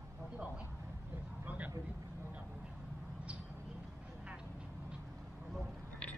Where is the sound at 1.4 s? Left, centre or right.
Right.